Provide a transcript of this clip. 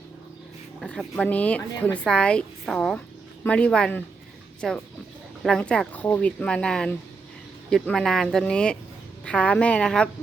นะครับ วันนี้คุณซ้ายสอมาริวัน จะ หลังจากโควิดมานาน หยุดมานานตอนนี้ท้าแม่นะครับ